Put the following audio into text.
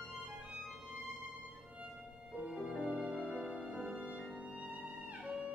(no speech)